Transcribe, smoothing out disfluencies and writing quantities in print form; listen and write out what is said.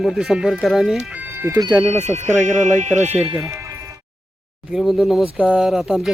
वरती संपर्क करा आणि यूट्यूब चॅनलला सबस्क्राईब करा, लाईक करा, शेअर करा. शेतकरी बंधू नमस्कार. आता आमच्या.